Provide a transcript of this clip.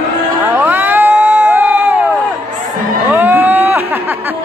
Wow! Oh!